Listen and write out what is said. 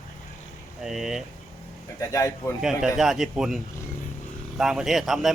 ไอ้ เครื่องตัดหญ้าญี่ปุ่น เครื่องตัดหญ้าญี่ปุ่น ต่างประเทศทำได้